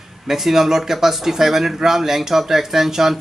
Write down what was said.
Maximum load capacity 500 gram, length of the extension